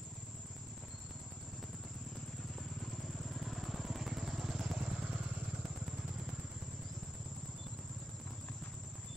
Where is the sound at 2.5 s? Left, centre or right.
Centre.